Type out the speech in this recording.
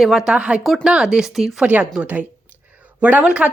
લેવાતા હાઈકોર્ટના આદેશથી ફરિયાદ નોંધાઈ. વડાવલ ખાતે.